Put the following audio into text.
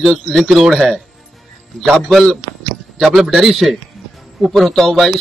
जो link road है जाबल बडेरी से ऊपर होता हुआ।